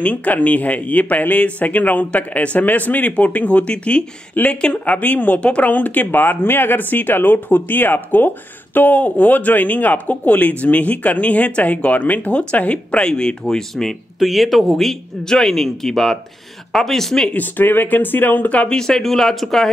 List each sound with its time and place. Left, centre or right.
0.0 s speech: left
4.4 s speech: left; by 13.9 s centre
14.2 s speech: centre
17.3 s speech: left
18.7 s speech: centre